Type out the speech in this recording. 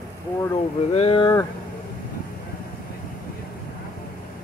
Ford over there.